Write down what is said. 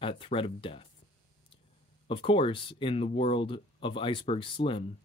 at threat of death. Of course, in the world of Iceberg Slim,